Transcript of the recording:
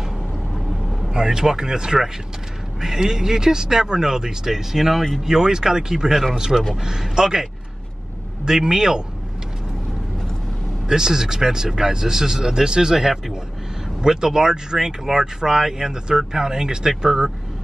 All right, he's walking the other direction. Man, you just never know these days, you know? You always got to keep your head on a swivel. Okay, the meal. This is expensive, guys. This is a hefty one. With the large drink, large fry, and the third pound Angus Thickburger,